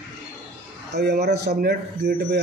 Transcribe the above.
अभी हमारा subnet gateway.